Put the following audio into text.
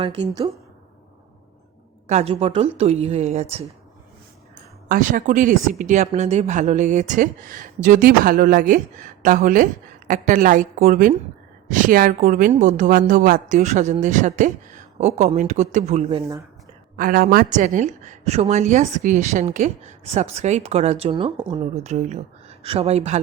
আমার কিন্তু কাজু পটল তৈরি হয়ে গেছে। আশা করি রেসিপিটি আপনাদের ভালো লেগেছে। যদি ভালো লাগে তাহলে একটা লাইক করবেন, শেয়ার করবেন বন্ধুবান্ধব, আত্মীয় স্বজনদের সাথে ও কমেন্ট করতে ভুলবেন না। আর আমার চ্যানেল সোমালিয়াস ক্রিয়েশনকে সাবস্ক্রাইব করার জন্য অনুরোধ রইল। সবাই ভালো।